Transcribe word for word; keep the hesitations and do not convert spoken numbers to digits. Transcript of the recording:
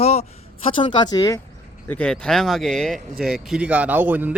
사천까지 이렇게 다양하게 이제 길이가 나오고 있는데.